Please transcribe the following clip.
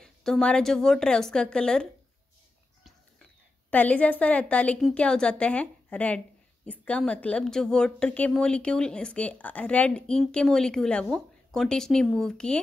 तो हमारा जो वाटर है उसका कलर पहले जैसा रहता है, लेकिन क्या हो जाता है? रेड। इसका मतलब जो वाटर के मॉलिक्यूल, इसके रेड इंक के मॉलिक्यूल है वो कॉन्टिन्यूसली मूव किए।